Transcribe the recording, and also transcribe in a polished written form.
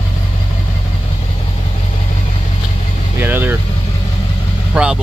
We got other problems.